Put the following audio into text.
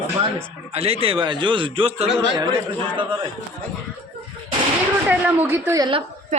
ಅಲ್ಲೈತೆ juice juice ತಂದ್ರೆ, juice ತಂದ್ರೆ. ಬೀಗ್ರೂಟ ಎಲ್ಲ ಮುಗೀತು ಎಲ್ಲ.